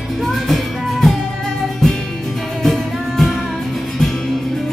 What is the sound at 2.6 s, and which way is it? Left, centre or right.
Music, centre.